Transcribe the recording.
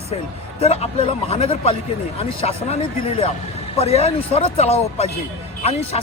असेल तर आपल्याला महानगरपालिकेने आणि शासनाने दिलेल्या पर्यायानुसारच चालावं पाहिजे आणि.